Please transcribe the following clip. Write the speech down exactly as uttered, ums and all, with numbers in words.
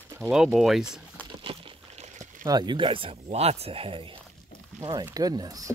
Hello, boys. Oh, you guys have lots of hay. My goodness.